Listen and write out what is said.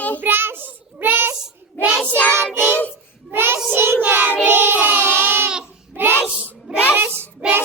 Brush, brush, brush your teeth, brushing every day. Brush, brush, brush.